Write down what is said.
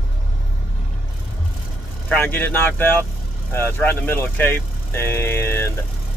Try and get it knocked out. It's right in the middle of Cape, and